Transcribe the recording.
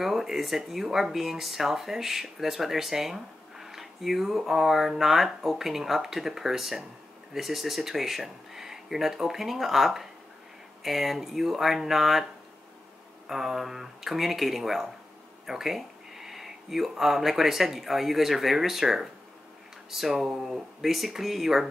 Is that you are being selfish. That's what they're saying. You are not opening up to the person. This is the situation. You're not opening up and you are not communicating well. Okay? You like what I said, you guys are very reserved. So basically you are